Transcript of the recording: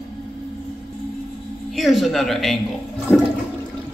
Here's another angle.